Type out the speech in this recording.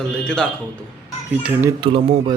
चाललंय ते दाखवतो. इथे नीट तुला मोबाईल.